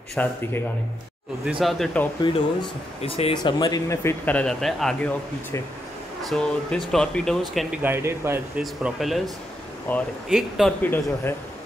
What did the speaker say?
Sharp दिखेगा नहीं। तो this are the torpedoes, इसे सबमरीन में फिट करा जाता है आगे और पीछे। So this torpedoes can be guided by this propellers. और एक टॉर्पीडो जो है